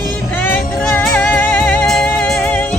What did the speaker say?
Vedrei.